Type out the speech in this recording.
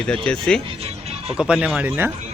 ఇది వచ్చేసి ఒక పందెం ఆడిందా?